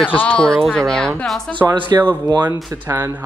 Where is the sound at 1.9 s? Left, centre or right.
Right.